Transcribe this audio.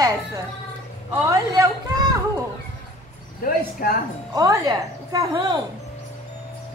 Essa. Olha o carro! Dois carros. Olha o carrão!